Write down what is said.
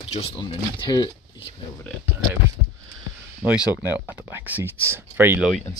Just underneath here, you can move it in and out. Nice look now at the back seats. Very light and